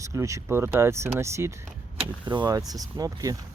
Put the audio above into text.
Ключик повертається на сід, відкривається з кнопки.